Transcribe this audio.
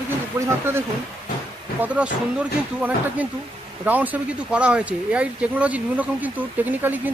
কিন্তু উপরিভাগটা দেখুন কতটা সুন্দর, কিন্তু অনেকটা কিন্তু রাউন্ড শেপে কিন্তু করা হয়েছে। এআই টেকনোলজি বিভিন্ন রকম কিন্তু টেকনিক্যালি।